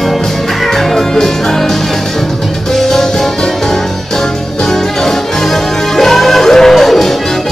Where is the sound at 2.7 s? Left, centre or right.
Centre.